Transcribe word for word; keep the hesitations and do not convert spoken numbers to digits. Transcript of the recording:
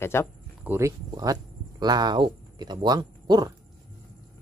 Kecap gurih buat lauk. Kita buang kur.